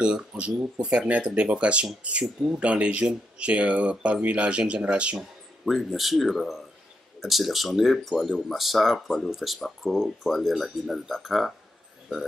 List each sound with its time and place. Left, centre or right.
0.0 s speech: centre
5.7 s speech: centre